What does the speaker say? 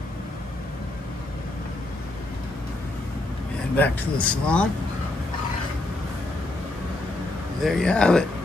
And back to the salon. There you have it.